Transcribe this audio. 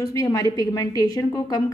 भी हमारे पिगमेंटेशन को कम।